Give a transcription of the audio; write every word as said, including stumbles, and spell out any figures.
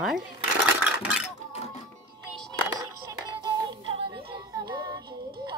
Beş değişik şekilde kavanozumdalar.